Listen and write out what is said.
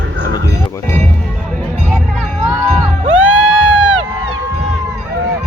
તમે જોઈ શકો છો.